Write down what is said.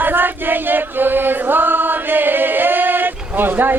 Ой, да.